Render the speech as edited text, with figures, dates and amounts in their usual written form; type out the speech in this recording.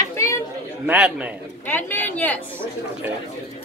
Madman? Madman. Madman, yes. Okay.